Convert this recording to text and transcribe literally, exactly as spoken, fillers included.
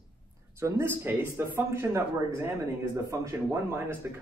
So in this case, the function that we're examining is the function one minus the